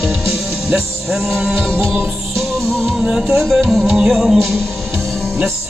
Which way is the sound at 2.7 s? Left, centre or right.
Centre.